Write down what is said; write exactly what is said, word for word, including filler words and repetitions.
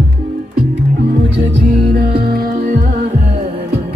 मुझे जीना आया है।